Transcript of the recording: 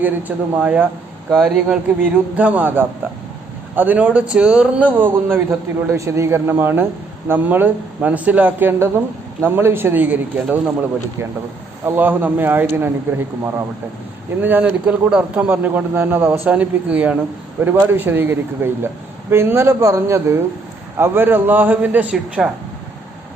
വിശദീകരിച്ചതുമായ കാര്യങ്ങൾക്ക് വിരുദ്ധമാകാത്ത, അതിനോട് ചേർന്ന് പോകുന്ന വിധത്തിലുള്ള വിശദീകരണമാണ് നമ്മൾ മനസ്സിലാക്കേണ്ടതും നമ്മൾ വിശദീകരിക്കേണ്ടതും നമ്മൾ പഠിക്കേണ്ടതും. അള്ളാഹു നമ്മെ ആയതിനെ അനുഗ്രഹിക്കുമാറാവട്ടെ. ഇന്ന് ഞാൻ ഒരിക്കൽ കൂടെ അർത്ഥം പറഞ്ഞുകൊണ്ട് ഞാൻ അത് അവസാനിപ്പിക്കുകയാണ്, ഒരുപാട് വിശദീകരിക്കുകയില്ല. അപ്പം ഇന്നലെ പറഞ്ഞത് അവർ അള്ളാഹുവിന്റെ ശിക്ഷ